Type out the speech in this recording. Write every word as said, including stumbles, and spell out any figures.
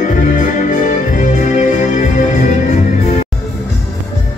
(no speech)